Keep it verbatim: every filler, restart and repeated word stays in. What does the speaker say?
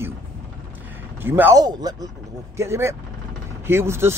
You may, oh, let, get him here. He was the